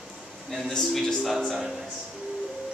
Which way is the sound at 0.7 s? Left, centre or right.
Centre.